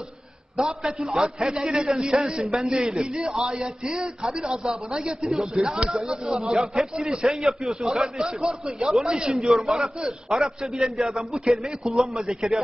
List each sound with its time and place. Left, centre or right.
0.6 s a man's voice: centre
9.4 s a man's voice: centre